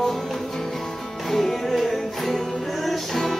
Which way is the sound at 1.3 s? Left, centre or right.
Centre.